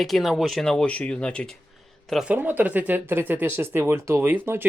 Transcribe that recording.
Який навощую, значить, трансформатор 36 вольтовий, значить,